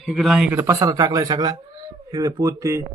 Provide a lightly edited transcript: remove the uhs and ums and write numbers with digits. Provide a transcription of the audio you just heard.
इकडं नाही, इकडे पसारा टाकलाय सगळा, इकडे पोते.